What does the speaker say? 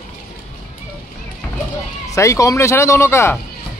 सही कॉम्बिनेशन है दोनों का।